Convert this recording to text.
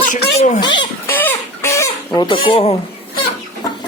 Ой. Отакого.